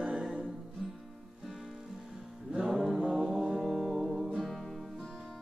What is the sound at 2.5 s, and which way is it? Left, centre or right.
Music, centre.